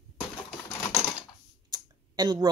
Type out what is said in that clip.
And